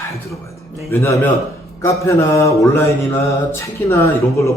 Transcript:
들어봐야 돼요. 네. 왜냐하면 카페나 온라인이나 책이나 이런 걸로.